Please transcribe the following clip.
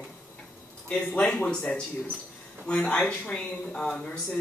Is language that's used. When I trained nurses